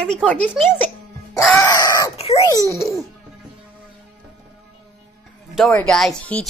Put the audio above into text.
Record this music. Ah, tree. Don't worry, guys. He